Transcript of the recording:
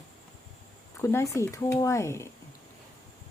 คุณได้สี่ถ้วย